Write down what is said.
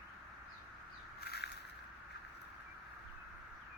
(no speech)